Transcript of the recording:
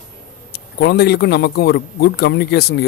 குழந்தைகளுக்கும் நமக்கும் ஒரு குட் கம்யூனிகேஷன்.